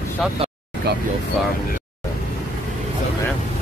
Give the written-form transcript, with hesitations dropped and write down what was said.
Shut the f up, your family. What's up, man?